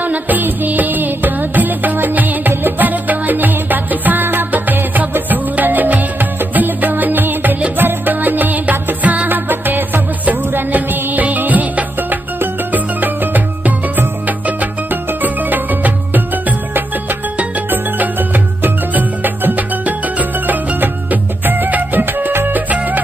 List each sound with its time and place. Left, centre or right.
0.0 s music: right